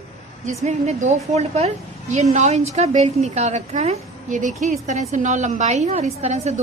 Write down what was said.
जिसमें हमने 2 फोल्ड पर ये 9 इंच का बेल्ट निकाल रखा है। ये देखिए इस तरह से 9 लंबाई है और इस तरह से 2।